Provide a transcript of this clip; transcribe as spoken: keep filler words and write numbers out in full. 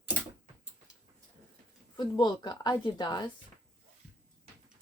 Футболка Adidas.